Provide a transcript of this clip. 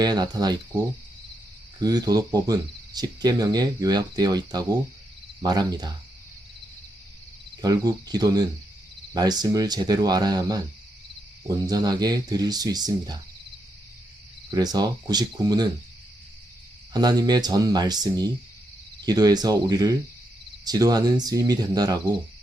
나타나 있고 그 도덕법은 십계명에 요약되어 있다고 말합니다. 결국 기도는 말씀을 제대로 알아야만 온전하게 드릴 수 있습니다. 그래서 99문은 하나님의 전 말씀이 기도에서 우리를 지도하는 쓰임이 된다라고.